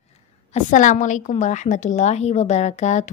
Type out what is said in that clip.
अस्सलामु अलैकुम वरहमतुल्लाहि वबरकातुहू।